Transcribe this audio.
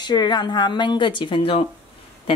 是让它焖个几分钟。等。